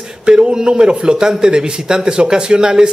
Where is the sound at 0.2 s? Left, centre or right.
Right.